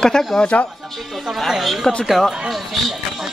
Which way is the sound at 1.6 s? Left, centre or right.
Centre.